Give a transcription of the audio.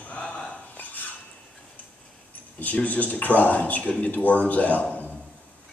And she was just a crying. She couldn't get the words out.